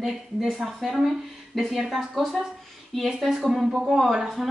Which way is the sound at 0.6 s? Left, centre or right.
Centre.